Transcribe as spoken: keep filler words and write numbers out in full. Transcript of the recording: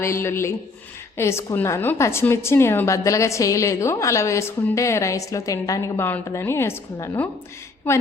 వెల్లుల్లి వేసుకున్నాను. పచ్చిమిర్చి నేను బద్దలుగా చేయలేదు, అలా వేసుకుంటే రైస్లో తినడానికి బాగుంటుందని వేసుకున్నాను. ఇవన్నీ.